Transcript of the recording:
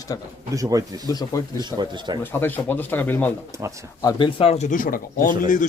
টাকা। 235। 235। 235 টাকা। 2750 টাকা বেল মালদা। আর বেল সার হচ্ছে 200 টাকা অনলি।